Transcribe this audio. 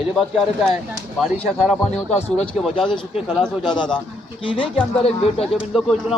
पहले बात क्या रहता है, बारिश या खारा पानी होता, सूरज के वजह से सूख के खलास हो जाता था। किले के अंदर एक बेटा, जब इन लोग को इतना।